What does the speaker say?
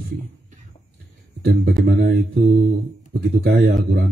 Dan bagaimana itu begitu kaya Al-Quran.